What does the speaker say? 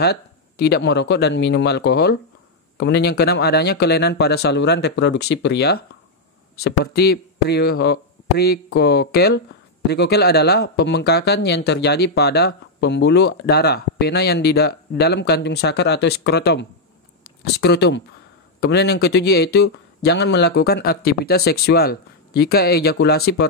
Tidak merokok dan minum alkohol. Kemudian yang keenam, adanya kelainan pada saluran reproduksi pria seperti prikokel. Prikokel adalah pembengkakan yang terjadi pada pembuluh darah pena yang di dalam kantung sakar atau skrotum. Kemudian yang ketujuh yaitu jangan melakukan aktivitas seksual jika ejakulasi.